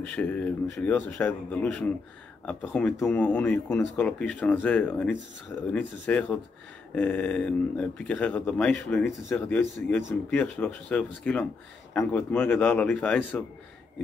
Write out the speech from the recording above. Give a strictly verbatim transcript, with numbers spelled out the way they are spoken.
של יוסף שטייט דארט די לשון הפחו מטומאה אנא יכנס כל הפשתן הזה, ניצוץ אחד, פיקח אחד במיישל, ניצוץ אחד יוצא מפיח שלא ששורף את כולם. יעקב האט מורא געהאט אלע אלופי עשו.